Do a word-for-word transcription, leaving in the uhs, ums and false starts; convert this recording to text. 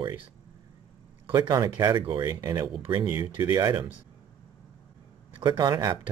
Click on a category and it will bring you to the items. Click on an app.